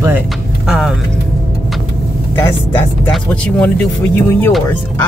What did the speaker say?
But that's what you want to do for you and yours.